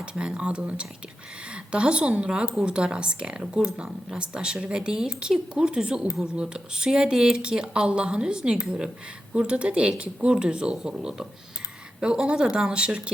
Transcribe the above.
Fatimənin adını çəkir. Daha sonra qurda rast gəlir, qurdla rastlaşır və deyir ki, qurd üzü uğurludur. Suya deyir ki, Allahın üzünü görüb, qurda da deyir ki, qurd üzü uğurludur. Və ona da danışır ki,